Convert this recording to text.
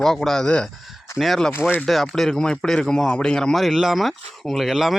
போகக்கூடாது, நேரில் போயிட்டு அப்படி இருக்குமோ இப்படி இருக்குமோ அப்படிங்கிற மாதிரி இல்லாமல் உங்களுக்கு எல்லாமே.